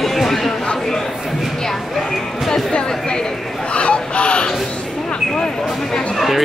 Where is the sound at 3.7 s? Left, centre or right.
Left.